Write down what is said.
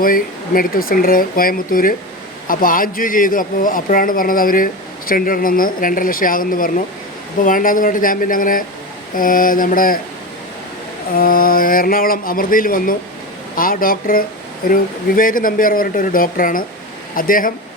പോയി medical centre Coimbatore. അപ്പോൾ angio ചെയ്തു. അപ്പോഴാണ് പറഞ്ഞത് അവർ സ്റ്റെൻറ്റ് ഇടണമെന്ന്, 2.5 ലക്ഷം ആകുമെന്ന് പറഞ്ഞു. അപ്പോൾ വേണ്ടാന്ന് പറഞ്ഞിട്ട് ഞാൻ പിന്നെ അങ്ങനെ നമ്മുടെ എറണാകുളം അമൃതയിൽ വന്നു. ആ ഡോക്ടർ ഒരു വിവേക് നമ്പ്യാർ പറഞ്ഞിട്ടൊരു ഡോക്ടറാണ്. അദ്ദേഹം.